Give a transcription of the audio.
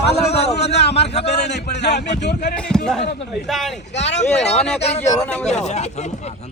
અમારે ખબર નહીં પડે. અમે જોર કરે નહીં, જોર કરો તમે. એ હવા નીકળી ગઈ, હવા ના.